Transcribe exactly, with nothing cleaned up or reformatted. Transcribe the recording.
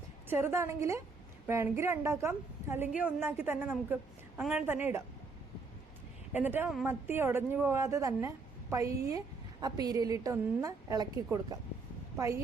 ചെറുതാണെങ്കിൽ വേണമെങ്കിൽ രണ്ടാക്കാം, അല്ലെങ്കിൽ ഒന്നാക്കി തന്നെ നമുക്ക് അങ്ങനെ തന്നെ ഇടാം. എന്നിട്ട് മത്തി ഉടഞ്ഞു പോകാതെ തന്നെ പയ്യെ ആ പീരയിലിട്ട് ഒന്ന് ഇളക്കി കൊടുക്കാം. പയ്യെ.